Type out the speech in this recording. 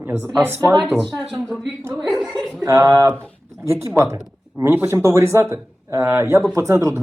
З асфальту. Ще там за 2 хвилини. Які мати? Мені потім то вирізати. Я би по центру.